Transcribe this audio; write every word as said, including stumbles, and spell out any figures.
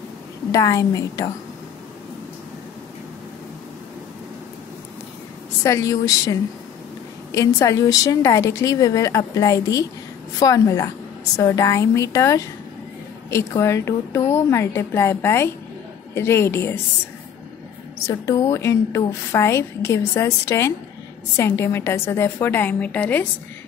Diameter. Solution. In solution directly we will apply the formula. So diameter equal to two multiplied by radius. So two into five gives us ten centimeters. So therefore diameter is